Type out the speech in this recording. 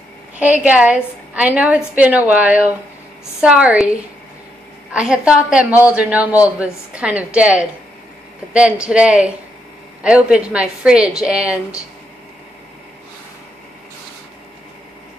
Hey guys, I know it's been a while. Sorry. I had thought that mold or no mold was kind of dead, but then today I opened my fridge and...